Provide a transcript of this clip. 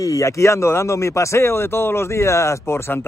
Y aquí ando dando mi paseo de todos los días por Santa